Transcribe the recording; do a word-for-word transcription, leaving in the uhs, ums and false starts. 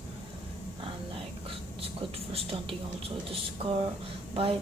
And like it's good for stunting also. This car bike.